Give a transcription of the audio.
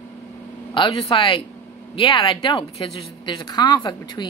I was just like, yeah, and I don't, because there's a conflict between